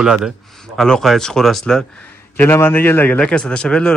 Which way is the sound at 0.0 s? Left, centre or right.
Centre.